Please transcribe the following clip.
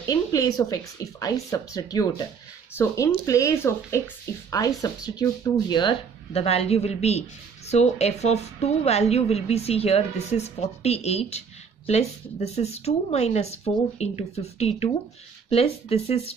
In place of x, if I substitute, so in place of x, if I substitute 2 here, the value will be, so f of 2 value will be, see here, this is 48 plus this is 2 minus 4 into 52 plus this is